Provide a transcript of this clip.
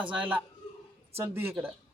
जायला. चल दे इकडं.